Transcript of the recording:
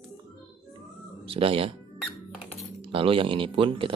Sudah ya. Lalu yang ini pun kita